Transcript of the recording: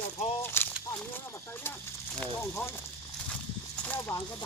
ท่อ 3 นิ้วแล้วมาใส่เนี่ย สองท่อน เนี่ยวางก็